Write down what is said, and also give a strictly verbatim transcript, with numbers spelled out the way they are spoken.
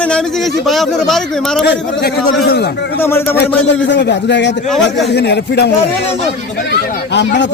আমি জিজ্ঞেসি ভাই আপনার বাড়ি কই, মারামারি করতেছে। আমরা।